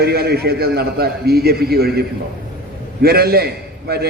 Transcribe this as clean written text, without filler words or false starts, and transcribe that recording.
ശബരിമല വിഷയത്തിൽ നടത്താൻ BJPക്ക് കഴിഞ്ഞിട്ടുണ്ടോ? ഇവരല്ലേ മറ്റേ